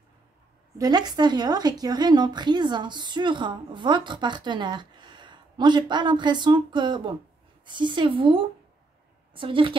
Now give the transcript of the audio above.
de l'extérieur et qui aurait une emprise sur votre partenaire. Moi, j'ai pas l'impression que... Bon, si c'est vous, ça veut dire qu'il